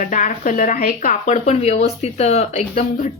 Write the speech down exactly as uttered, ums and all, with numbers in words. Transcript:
Dark colour आहे. कापड पण व्यवस्थित अ, एकदम घट्ट.